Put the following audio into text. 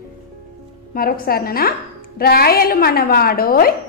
మరొకసారి నాన్న, రాయలు మనవాడోయ్.